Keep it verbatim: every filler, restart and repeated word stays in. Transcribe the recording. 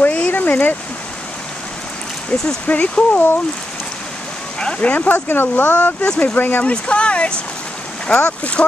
Wait a minute. This is pretty cool. Grandpa's gonna love this. We bring him. There's cars. Up the car.